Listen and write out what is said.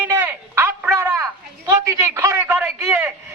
আপনারা প্রতিটি ঘরে ঘরে গিয়ে।